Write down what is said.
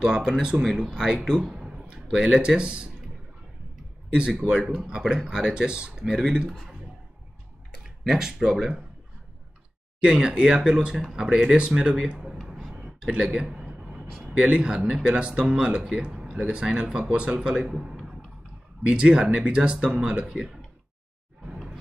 તો આપણને શું મળ્યું? I2. તો LHS is equal to આપણે RHS મેળવી લીધું. નેક્સ્ટ પ્રોબ્લેમ કે અહીંયા એ આપેલો છે, આપણે એ ડેશ મેળવીએ, એટલે કે પહેલી હારને પહેલા સ્તંભમાં લખીએ, એટલે કે sine alpha cos alpha લખ્યું. બીજી હારને બીજા સ્તંભમાં લખીએ.